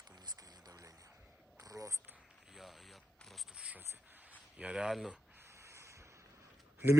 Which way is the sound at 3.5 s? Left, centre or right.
Centre.